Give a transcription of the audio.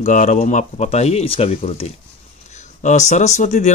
गौरवम आपको पता ही है इसका विकृति। सरस्वती।